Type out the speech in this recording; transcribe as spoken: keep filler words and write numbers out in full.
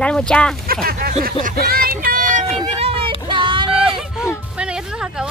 Mucha. Ay, no, a mí sí no me sale. Bueno, ya se nos acabó.